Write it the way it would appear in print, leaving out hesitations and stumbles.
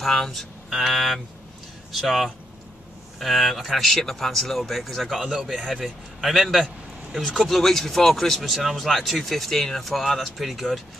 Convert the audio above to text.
pounds. So I kind of shit my pants a little bit because I got a little bit heavy. I remember it was a couple of weeks before Christmas and I was like 215 and I thought, oh, that's pretty good.